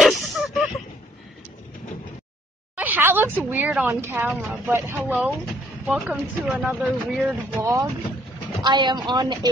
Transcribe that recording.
My hat looks weird on camera, but hello, welcome to another weird vlog. I am on